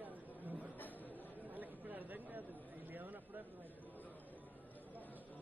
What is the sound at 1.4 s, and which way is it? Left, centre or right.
Chatter, right.